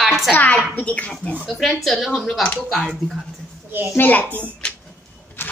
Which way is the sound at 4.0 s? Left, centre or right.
Left.